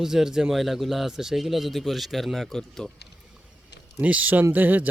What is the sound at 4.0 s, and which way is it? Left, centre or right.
Speech, right.